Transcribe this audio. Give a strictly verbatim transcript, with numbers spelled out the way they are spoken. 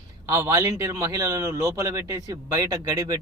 ఆ వాలంటీర్ మహిళలను లోపల పెట్టేసి బయట గడి.